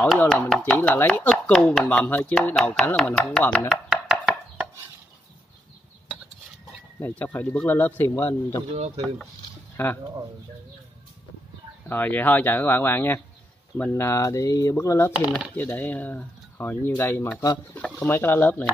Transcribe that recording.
Vô là mình chỉ là lấy ức cu mình bầm thôi chứ đầu cánh là mình không bầm nữa. Này chắc phải đi bước lá lớp thêm quá anh Trung. Ha. Rồi vậy thôi, chào các bạn nha. Mình đi bước lá lớp thêm này chứ để hồi nhiêu đây mà có mấy cái lá lớp này.